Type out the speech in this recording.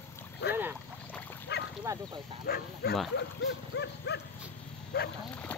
นั่นน่ะ ที่บ้านตัวข่อยสาม บ่